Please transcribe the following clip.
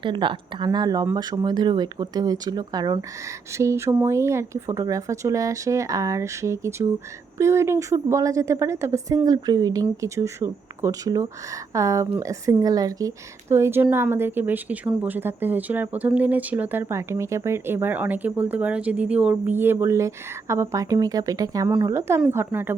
একটা টানা লম্বা সময় ধরে ওয়েট করতে হয়েছিল, কারণ সেই সময়েই আর কি ফটোগ্রাফার চলে আসে আর সে কিছু pre wedding shoot বলা যেতে পারে, তবে single pre wedding কিছু শ্যুট করছিল, সিঙ্গেল আর কি। তো এই জন্য আমাদেরকে বেশ কিছুক্ষণ বসে থাকতে হয়েছিল। আর প্রথম দিনে ছিল তার পার্টি মেকআপের। এবার অনেকে বলতে পারো যে দিদি ওর বিয়ে বললে আবার পার্টি মেকআপ, এটা কেমন হলো? তো আমি ঘটনাটা